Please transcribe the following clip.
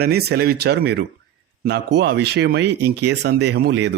అని సెలవిచ్చారు మీరు. నాకు ఆ విషయమై ఇంకే సందేహము లేదు.